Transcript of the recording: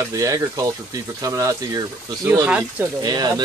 The agriculture people coming out to your facility. You have to, though. And